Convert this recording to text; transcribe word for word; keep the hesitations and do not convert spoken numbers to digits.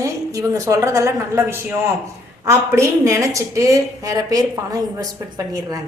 இவங்க சொல்கிறதெல்லாம் நல்ல விஷயம் அப்படின்னு நினச்சிட்டு நிறைய பேர் பணம் இன்வெஸ்ட்மெண்ட் பண்ணிடுறாங்க.